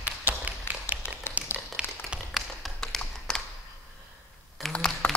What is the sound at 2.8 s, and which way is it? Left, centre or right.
Tap, centre.